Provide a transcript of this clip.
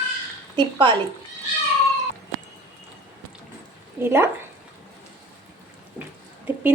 తిప్పాలి. ఇలా తిప్పిన.